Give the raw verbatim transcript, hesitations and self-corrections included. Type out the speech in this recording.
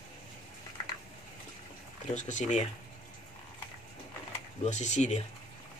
Terus ke sini ya. Dua sisi dia.